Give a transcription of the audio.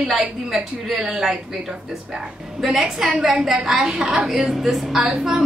Like the material and lightweight of this bag. The next handbag that I have is this Alpha.